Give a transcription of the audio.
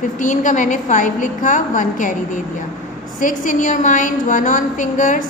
15 का मैंने 5 लिखा, 1 कैरी दे दिया। 6 in your mind, 1 on finger.